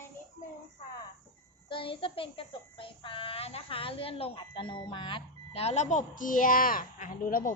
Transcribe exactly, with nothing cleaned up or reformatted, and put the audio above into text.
นิดนึงค่ะ ตัวนี้จะเป็นกระจกไฟฟ้านะคะ เลื่อนลงอัตโนมัติ แล้วระบบเกียร์อ่ะดูระบบ